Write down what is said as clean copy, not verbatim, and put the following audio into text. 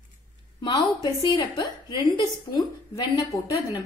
மாவு பிசையறப்ப 2 ஸ்பூன் வெண்ணெய் போட்டு அதை நம்ம